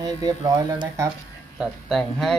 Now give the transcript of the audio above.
ให้เรียบร้อยแล้วนะครับ ตัดแต่งให้